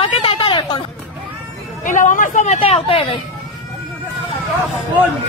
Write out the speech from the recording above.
Aquí está el teléfono. Y lo vamos a someter a ustedes.